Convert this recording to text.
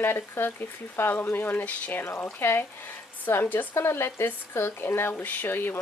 How to cook if you follow me on this channel, okay? So I'm just gonna let this cook and I will show you.